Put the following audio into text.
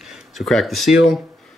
So crack the seal.